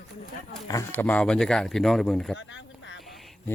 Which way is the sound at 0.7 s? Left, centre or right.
Centre.